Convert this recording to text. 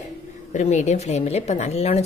ഒരു മീഡിയം ഫ്ലെയിമിൽ ഇപ്പം നല്ലോണം.